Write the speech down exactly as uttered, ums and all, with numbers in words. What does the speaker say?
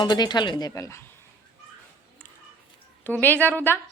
બધી ઠલવી દે પેલા. તું બે જા રુદા.